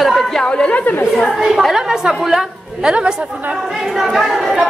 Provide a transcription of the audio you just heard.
Ρε παιδιά, όλοι ελάτε μέσα. Έλα μέσα, Βούλα. Έλα μέσα, Αθηνά.